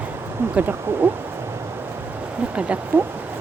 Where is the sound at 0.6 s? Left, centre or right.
Right.